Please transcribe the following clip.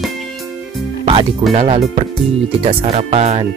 Pak Adiguna lalu pergi tidak sarapan.